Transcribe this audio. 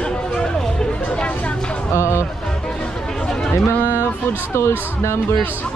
Oo. May mga food stalls numbers.